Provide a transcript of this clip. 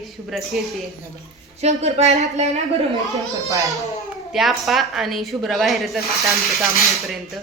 शुभ्रा खेळते. शंकरपाळ्याला हात लावा ना, गरम आहे शंकरपाळ्या. ते आप्पा आणि शुभ्रा बाहेरच असतात आमचं काम होईपर्यंत.